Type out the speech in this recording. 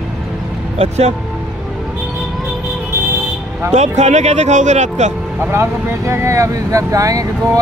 अच्छा, तो आप खाना कैसे खाओगे रात का? अब रात को बेचेंगे, अभी जब जाएंगे कि 2।